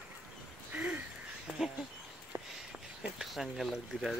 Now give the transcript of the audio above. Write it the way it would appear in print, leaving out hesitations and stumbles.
ठ्वाङ्ग लगिदिरहेको।